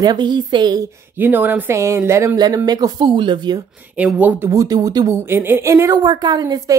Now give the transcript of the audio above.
Whatever he say, you know what I'm saying? Let him make a fool of you and whoop the whoop the whoop the whoop, and it'll work out in his favor.